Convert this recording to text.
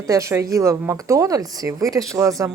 Те, що я їла в Макдональдсі, вирішила.